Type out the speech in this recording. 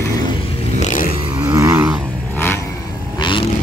(no speech)